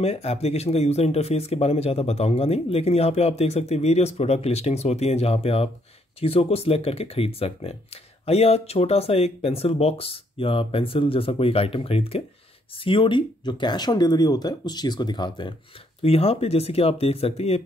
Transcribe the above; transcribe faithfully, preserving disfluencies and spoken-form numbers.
मैं एप्लीकेशन का user interface के बारे में ज़्यादा बताऊंगा नहीं, लेकिन यहाँ पे आप देख सकते हैं various product listings होती हैं जहाँ पे आप चीज़ों को सिलेक्ट करके ख़रीद सकते हैं। आइए आज छोटा सा एक पेंसिल बॉक्स या पेंसिल जैसा कोई एक आइटम खरीद के सी ओ डी जो cash on delivery होता है उस चीज़ को दिखाते हैं। तो यहाँ पे जैसे कि आप देख सकते हैं ये।